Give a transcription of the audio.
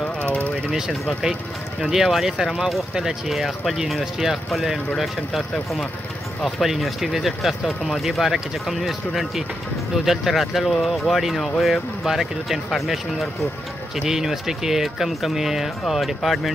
او admissions به کوي. نو دې حوالې سره ما غوښتله چې خپل یونیورسټي خپل introduction تاسو ته وکړم او خپل یونیورسټي visit تاسو ته وکړم. دې باره کې چې کوم new student دي نو دلته راتلل غواړي، نو هغوی باره کې دوی ته information ورکړو چې دې یونیورسټي کې کم کم ډپارټمنټ.